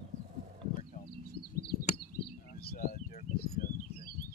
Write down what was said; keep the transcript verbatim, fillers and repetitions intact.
Derek helped. He was uh, Derek was the uh,